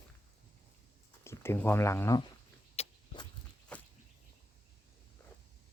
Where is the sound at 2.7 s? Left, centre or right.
Left.